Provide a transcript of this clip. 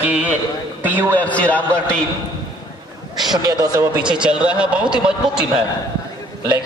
कि PUFC Ramgarh team 0-2 से वो पीछे चल रहा है, बहुत ही मजबूत टीम है। लेकिन।